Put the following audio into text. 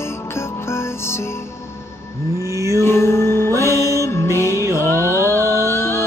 Up, I see You and me. Oh.